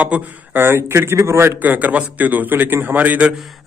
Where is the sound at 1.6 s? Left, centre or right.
Centre.